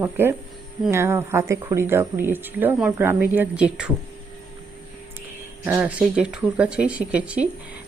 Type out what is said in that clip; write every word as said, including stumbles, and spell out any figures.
আমাকে হাতে খড়ি দেওয়া করিয়েছিল আমার গ্রামেরই এক জেঠু। সেই জেঠুর কাছেই শিখেছি।